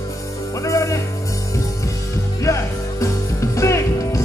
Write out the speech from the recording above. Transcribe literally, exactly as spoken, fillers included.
When you ready? Yeah. Sing.